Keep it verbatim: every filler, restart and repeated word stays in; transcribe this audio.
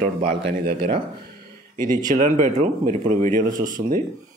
Balcony దగ్గర. ఇది children bedroom, మీరు ఇప్పుడు వీడియోలో చూస్తుంది.